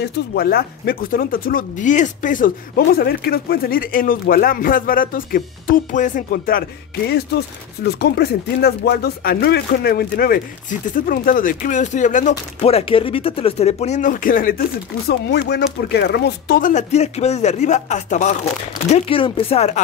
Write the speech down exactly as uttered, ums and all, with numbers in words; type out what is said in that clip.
Estos Voilá me costaron tan solo diez pesos. Vamos a ver qué nos pueden salir en los Voilá más baratos que tú puedes encontrar. Que estos los compras en tiendas Waldos a nueve con noventa y nueve. Si te estás preguntando de qué video estoy hablando, por aquí arribita te lo estaré poniendo, que la neta se puso muy bueno porque agarramos toda la tira que va desde arriba hasta abajo. Ya quiero empezar a